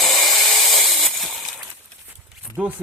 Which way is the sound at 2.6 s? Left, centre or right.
Right.